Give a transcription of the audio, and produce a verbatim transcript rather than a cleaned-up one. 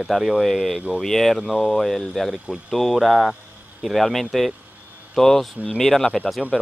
Secretario de Gobierno, el de Agricultura, y realmente todos miran la afectación, pero